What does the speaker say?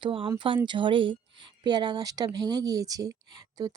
তো আমফান ঝড়ে পেয়ারা গাছটা ভেঙে গিয়েছে। তো।